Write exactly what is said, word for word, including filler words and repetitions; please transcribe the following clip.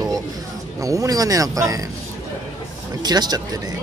大盛りがね、なんかね、切らしちゃってね。